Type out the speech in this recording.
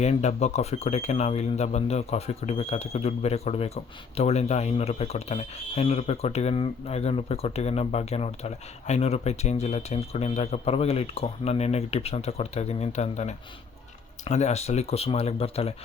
ಏನು ಡಬ್ಬ ಕಾಫಿ ಕುಡಿಯೋಕ್ಕೆ ನಾವು ಇಲ್ಲಿಂದ ಬಂದು ಕಾಫಿ ಕುಡಿಬೇಕು, ಅದಕ್ಕೆ ದುಡ್ಡು ಬೇರೆ ಕೊಡಬೇಕು, ತಗೊಳ್ಳಿ ಅಂತ 500 ರೂಪಾಯಿ ಕೊಡ್ತಾನೆ. 500 ರೂಪಾಯಿ ಕೊಟ್ಟಿದ್ದಾನೆ, 500 ರೂಪಾಯಿ ಕೊಟ್ಟಿದ್ದನ್ನು ಭಾಗ್ಯ ನೋಡ್ತಾಳೆ. 500 ರೂಪಾಯಿ ಚೇಂಜ್ ಇಲ್ಲ, ಚೇಂಜ್ ಕೊಡಿ ಅಂದಾಗ ಪರವಾಗಿಲ್ಲ ಇಟ್ಕೋ, ನಾನು ನಿನಗೆ ಟಿಪ್ಸ್ ಅಂತ ಕೊಡ್ತಾಯಿದ್ದೀನಿ ಅಂತ ಅಂತಾನೆ. ಅದೇ ಅಷ್ಟರಲ್ಲಿ ಕುಸುಮ ಅಲ್ಲಿಗೆ ಬರ್ತಾಳೆ.